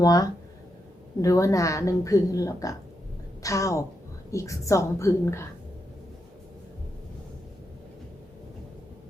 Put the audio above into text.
ว หรือว่าหน้าหนึ่งผืนแล้วก็ เท้าอีกสองผืนค่ะ